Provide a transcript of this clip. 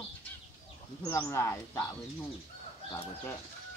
ມັນເຄືອງຫຼາຍ ຕາເປັນຫູ ຕາບໍ່ແຈ້ງ.